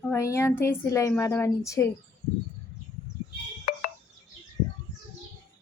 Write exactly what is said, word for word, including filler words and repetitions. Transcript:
હવે અહીંયાથી સિલાઈ મારવાની છે.